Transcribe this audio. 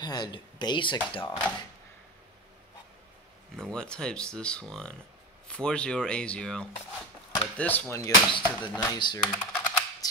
Basic dock. Now what type's this one? 40A0. But this one goes to the nicer.